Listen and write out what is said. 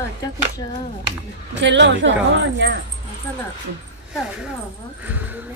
Chắc cái sao. Thế lo sao nha. Sao nào? Sao lo.